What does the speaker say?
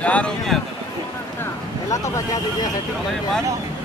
यार हो गया। पहला तो बचा दीजिए।